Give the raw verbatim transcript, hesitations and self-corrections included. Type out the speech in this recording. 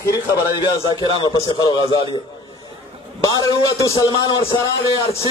اخري خبره دی، بیا ذاکران ورپسې خلک غزالي. بار ووتو، سلمان ورسره دی، هر.